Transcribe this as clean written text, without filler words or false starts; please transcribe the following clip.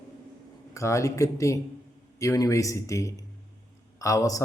Calicut university.